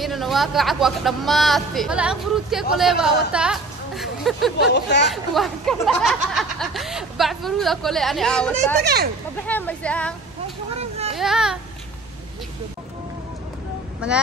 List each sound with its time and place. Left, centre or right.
0.0 s speech: centre
4.6 s speech: left
5.0 s speech: centre
8.8 s speech: right
9.5 s speech: centre
10.8 s a sound: centre
11.1 s speech: centre
14.0 s speech: centre